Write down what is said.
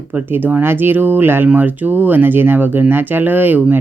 ઉપરથી ધોણા જીરું, લાલ મરચું અને જેના વગર ના ચાલે એવું.